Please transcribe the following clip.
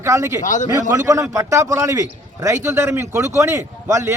కాలనీకి మేము కొనుక్కున్నాం పట్టా పొలాలు ఇవి. రైతుల దగ్గర మేము కొనుక్కొని వాళ్ళు.